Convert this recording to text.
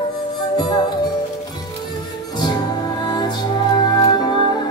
찾아와.